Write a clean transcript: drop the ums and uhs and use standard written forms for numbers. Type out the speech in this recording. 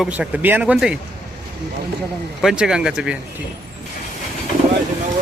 बघू शकता. बियाणं कोणतं आहे? पंचगंगाचं बियाणं. ठीक.